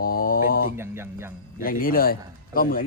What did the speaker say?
เป็นจริงอย่าง อย่างนี้เลย ก็เหมือน